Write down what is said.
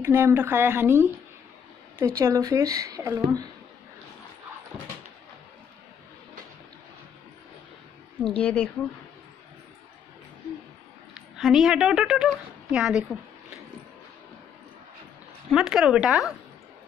Name रखा है हनी। तो चलो फिर एल्बम ये देखो, हनी हटो हटो हटो, यहाँ देखो, मत करो बेटा।